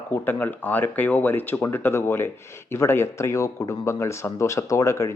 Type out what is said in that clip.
കൂട്ടങ്ങൾ ആരൊക്കെയോ വലിച്ചു കൊണ്ടിട്ടതുപോലെ ഇവിടെ എത്രയോ കുടുംബങ്ങൾ സന്തോഷത്തോടെ കഴിഞ്ഞു.